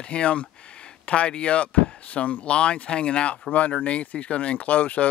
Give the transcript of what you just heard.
Him tidy up some lines hanging out from underneath. He's going to enclose those.